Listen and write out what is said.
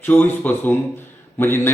24 पासून म्हणजे.